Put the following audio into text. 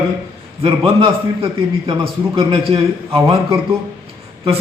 जर बंद असतील तर ते मी त्यांना सुरू करण्याचे आवाहन करतो.